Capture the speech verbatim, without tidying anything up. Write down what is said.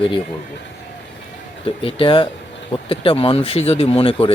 বেরিয়ে পড়ব। তো এটা প্রত্যেকটা মানুষই যদি মনে করে।